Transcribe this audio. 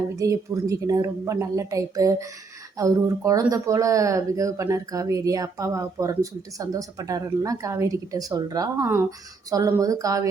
விஜயை புரிஞ்சிக்கினேன், ரொம்ப நல்ல டைப்பு. அவர் ஒரு குழந்த போல் பிஹேவ் பண்ணார் காவேரி, அப்பாவாக போகிறேன்னு சொல்லிட்டு சந்தோஷப்பட்டாருன்னா காவேரி கிட்ட சொல்கிறான். சொல்லும் போது காவேரி.